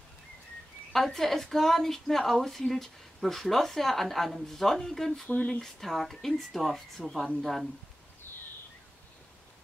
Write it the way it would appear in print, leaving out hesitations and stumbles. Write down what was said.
Als er es gar nicht mehr aushielt, beschloss er, an einem sonnigen Frühlingstag ins Dorf zu wandern.